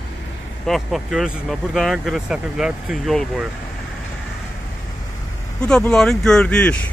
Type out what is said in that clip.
Bax, bax, görürsünüzmü? Buradan qırı səpiblər bütün yol boyu. Bu da bunların gördüyü iş.